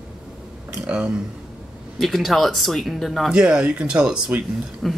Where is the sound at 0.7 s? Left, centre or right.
Centre.